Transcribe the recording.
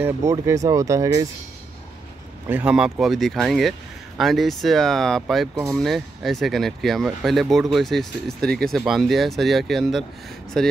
Board कैसा होता है गाइस, हम आपको अभी दिखाएंगे। एंड इस पाइप को हमने ऐसे कनेक्ट किया। पहले बोर्ड को ऐसे इस तरीके से बांध दिया है सरिया के अंदर।